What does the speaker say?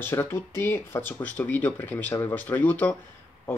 Buonasera a tutti, faccio questo video perché mi serve il vostro aiuto. Ho